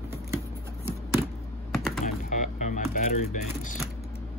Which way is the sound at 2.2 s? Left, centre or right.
Left.